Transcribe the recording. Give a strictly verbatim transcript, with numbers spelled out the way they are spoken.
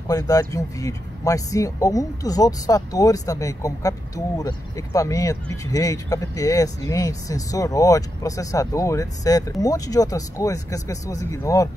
Qualidade de um vídeo, mas sim muitos outros fatores também, como captura, equipamento, bitrate, K B P S, lente, sensor óptico, processador, etcétera. Um monte de outras coisas que as pessoas ignoram.